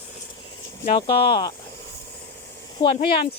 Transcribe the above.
แล้วก็ ควรพยายาม